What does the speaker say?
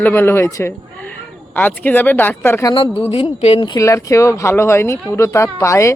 এলোমেলো হয়েছে। আজকে যাবে ডাক্তারখানা, দুদিন পেন কিলার খেয়েও ভালো হয়নি, পুরো তার পায়ে।